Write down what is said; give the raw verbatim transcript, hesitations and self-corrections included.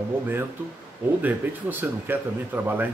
O momento, ou de repente você não quer também trabalhar em